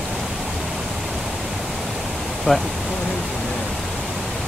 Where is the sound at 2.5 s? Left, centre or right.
Centre.